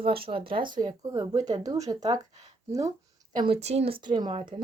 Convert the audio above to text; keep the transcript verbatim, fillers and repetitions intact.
Вашу адресу, яку ви будете дуже так, ну, емоційно сприймати.